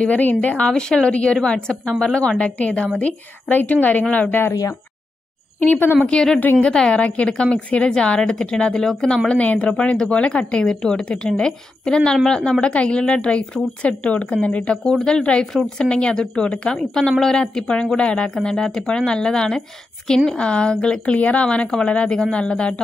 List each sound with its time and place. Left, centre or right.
0.0 s speech: left
0.7 s a woman's voice: centre; by 4.4 s left
5.7 s a woman's voice: left
6.1 s a woman's voice: centre
9.4 s a woman's voice: left
14.7 s a woman's voice: centre
15.4 s a woman's voice: centre
15.8 s a woman's voice: centre
18.3 s a woman's voice: centre